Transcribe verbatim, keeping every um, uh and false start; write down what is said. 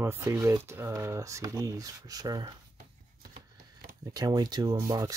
My favorite uh, C Ds for sure. I can't wait to unbox.